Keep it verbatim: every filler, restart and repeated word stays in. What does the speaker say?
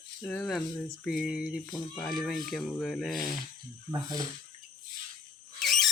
ഏതാണ് സ്പീഡിൽ പോണ പാല് വാങ്ങിക്കാൻ പോകുക അല്ലേ?